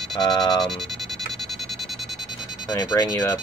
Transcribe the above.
Let me bring you up.